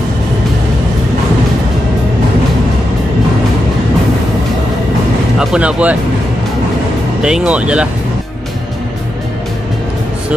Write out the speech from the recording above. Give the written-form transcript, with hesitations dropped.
Apa nak buat? Tengok je lah. So